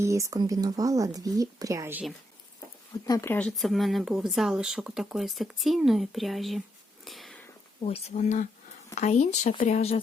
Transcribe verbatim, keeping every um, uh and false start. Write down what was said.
І скомбінувала дві пряжі. Одна пряжа — це в мене був залишок такої секційної пряжі. Ось вона. А інша пряжа.